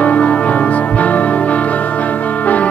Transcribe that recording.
Just put it down.